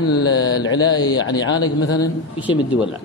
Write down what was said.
العلاج يعني يعالج مثلا في شيء من الدول.